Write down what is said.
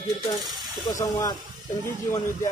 कीर्तन, सुखसंवाद, संगीत जीवन विद्या.